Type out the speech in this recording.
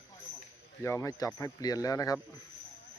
ยอมให้จับให้เปลี่ยนแล้วนะครับ